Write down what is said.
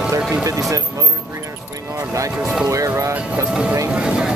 1357 motor, 300 swing arm, nitrous, full air ride, custom paint.